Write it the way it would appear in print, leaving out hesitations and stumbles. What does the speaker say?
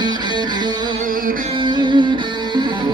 (no speech)